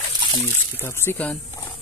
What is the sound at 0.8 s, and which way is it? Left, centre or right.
Speech, centre.